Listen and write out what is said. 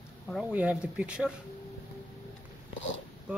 Alright, we have the picture.